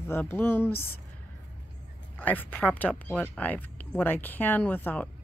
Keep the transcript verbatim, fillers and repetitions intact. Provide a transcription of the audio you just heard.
The blooms. I've propped up what I've what I can without